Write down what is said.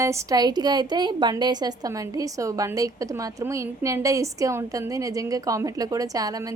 స్ట్రైట్గా అయితే బండ వేసేస్తామండి. సో బండ వేయకపోతే మాత్రము ఇంటి నిండా ఇసుకే ఉంటుంది. నిజంగా కామెంట్లో కూడా చాలామంది.